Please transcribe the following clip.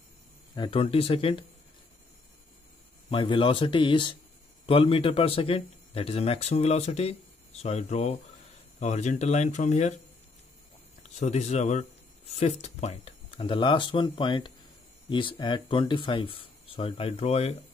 At 20 second, my velocity is 12 meter per second, that is a maximum velocity. So I draw a horizontal line from here. So this is our fifth point, and the last one point is at 25. So I draw a